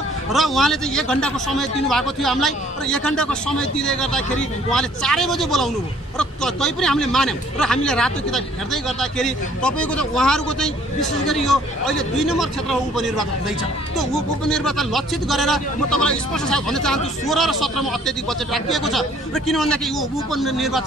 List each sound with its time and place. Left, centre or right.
0.3 s a man's voice: centre